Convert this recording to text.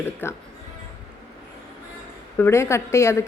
എടുക്കാം. ഇവിടെ കട്ട് ചെയ്യാതെ.